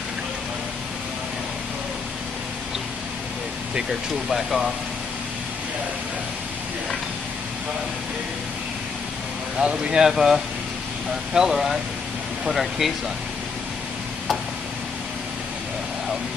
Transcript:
Take our tool back off. Now that we have our impeller on, we put our case on. And I'll need